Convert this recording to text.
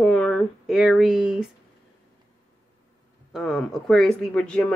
Aries, Aquarius, Libra, Gemini.